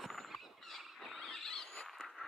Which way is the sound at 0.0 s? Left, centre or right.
Centre.